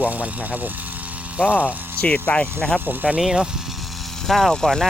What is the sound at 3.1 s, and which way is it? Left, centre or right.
Speech, centre.